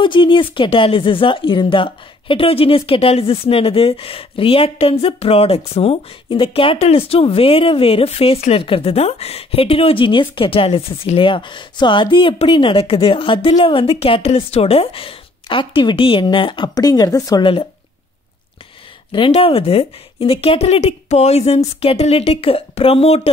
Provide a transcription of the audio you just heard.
Heterogeneous கெட்டாலிசிஸாக இருந்தால், heterogeneous கெட்டாலிசிஸ்னு என்னது? ரியாக்டன்ஸு ப்ராடக்ட்ஸும் இந்த கேட்டலிஸ்ட்டும் வேறு வேறு ஃபேஸில் இருக்கிறது தான் ஹெட்டிரோஜீனியஸ் கெட்டாலிசிஸ் இல்லையா? ஸோ அது எப்படி நடக்குது, அதில் வந்து கேட்டலிஸ்டோட ஆக்டிவிட்டி என்ன அப்படிங்கிறத சொல்லலை. ரெண்டாவது, இந்த catalytic Poisson's, catalytic promoter.